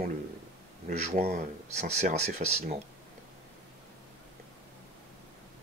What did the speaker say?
Le joint s'insère assez facilement.